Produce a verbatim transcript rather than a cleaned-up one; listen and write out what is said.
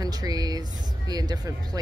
Countries, be in different places.